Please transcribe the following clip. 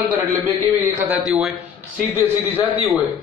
એટલે બે કેવી રેખા થતી હોય? સીધે સીધી જતી હોય.